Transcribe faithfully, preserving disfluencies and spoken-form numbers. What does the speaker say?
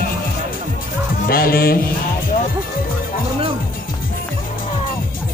Kembali.